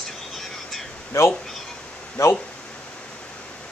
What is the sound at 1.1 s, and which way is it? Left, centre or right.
Speech, left.